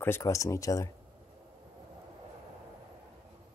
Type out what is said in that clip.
Crisscrossing each other.